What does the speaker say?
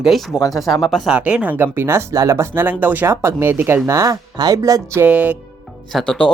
Guys, mukhang sasama pa sa akin hanggang Pinas, lalabas na lang daw siya pag medical na. High blood check. Sa totoo